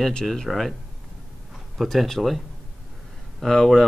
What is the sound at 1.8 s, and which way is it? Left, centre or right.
Speech, centre.